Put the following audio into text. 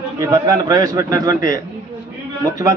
ఈ పథకాన్ని ప్రవేశపెట్టినటువంటి ముఖ్యమంత్రి.